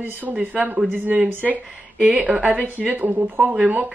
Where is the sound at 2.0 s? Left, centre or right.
Right.